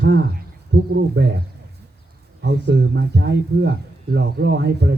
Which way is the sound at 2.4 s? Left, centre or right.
Right.